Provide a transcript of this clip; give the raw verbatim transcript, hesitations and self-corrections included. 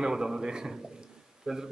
Meu, domnule. Pentru